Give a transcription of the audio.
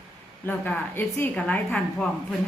แล้วก็ FC ก็หลายท่านพร้อมเพิ่น